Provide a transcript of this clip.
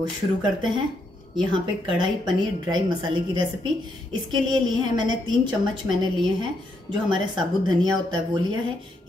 तो शुरू करते हैं। यहाँ पे कढ़ाई पनीर ड्राई मसाले की रेसिपी। इसके लिए लिए हैं मैंने 3 चम्मच मैंने लिए हैं जो हमारे साबुत धनिया होता है वो लिया है।